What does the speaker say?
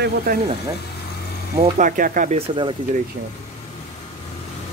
Eu vou terminar, né? Montar aqui a cabeça dela aqui direitinho.